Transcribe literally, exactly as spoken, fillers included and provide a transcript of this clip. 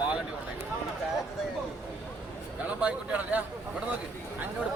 ഇളമ്പായി കുട്ടികളല്ലേ, ഇവിടെ നോക്ക്. എന്നോട്.